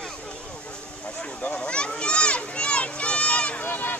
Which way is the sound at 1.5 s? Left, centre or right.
Left.